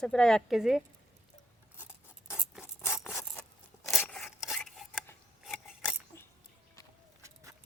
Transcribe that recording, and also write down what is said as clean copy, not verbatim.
প্রায় 1 কেজি।